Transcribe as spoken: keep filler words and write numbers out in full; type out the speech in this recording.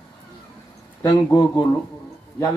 Te nga góorgóorlu Yàlla.